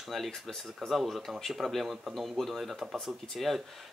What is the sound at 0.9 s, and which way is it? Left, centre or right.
Speech, centre.